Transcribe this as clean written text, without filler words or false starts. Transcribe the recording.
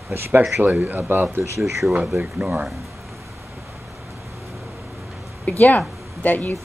Especially about this issue of ignoring. Yeah, that you